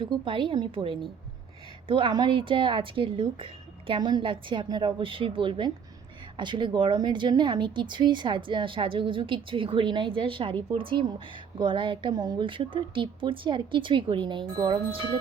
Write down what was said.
যেটুকু পারি আমি পরে নিই। তো আমার এইটা আজকের লুক কেমন লাগছে আপনারা অবশ্যই বলবেন। আসলে গরমের জন্য আমি কিছুই সাজুগুজু কিচ্ছুই করি নাই, যা শাড়ি পরছি, গলায় একটা মঙ্গলসূত্র, টিপ পরছি, আর কিছুই করি নাই। গরম ছিল।